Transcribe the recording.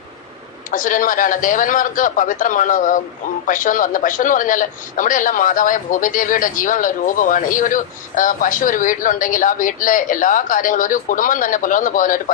അസുരന്മാരാണ്. ദേവന്മാർക്ക് പവിത്രമാണ് പശു എന്ന് പറഞ്ഞാൽ. പശു എന്ന് പറഞ്ഞാൽ നമ്മുടെ എല്ലാം മാതാവായ ഭൂമിദേവിയുടെ ജീവനുള്ള രൂപമാണ്. ഈ ഒരു പശു ഒരു വീട്ടിലുണ്ടെങ്കിൽ ആ വീട്ടിലെ എല്ലാ കാര്യങ്ങളും ഒരു കുടുംബം തന്നെ പുലർന്നു പോകാൻ ഒരു